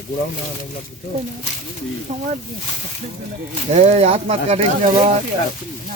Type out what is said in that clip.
এই হাত মাত কাটিস না আবার।